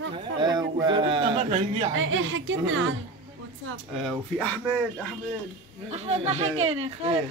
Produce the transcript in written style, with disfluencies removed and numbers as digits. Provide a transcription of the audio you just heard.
مرة هي. إيه حكيتنا على الواتساب. وفي أحمد. أحمد ما حكينا خالد.